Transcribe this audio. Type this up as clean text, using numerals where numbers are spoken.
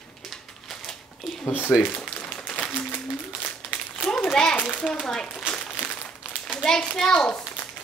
Let's see. Smell the bag. It smells like the bag smells.